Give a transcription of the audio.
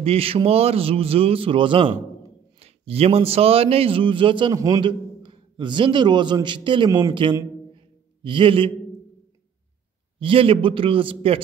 بے شُمار زُو زٲژ روزان۔ یِمن سارنٕے زُو زٲژن ہُنٛد زِنٛدٕ روزُن چھُ تیٚلہِ مُمکِن ییٚلہِ بُترٲژ پٮ۪ٹھ۔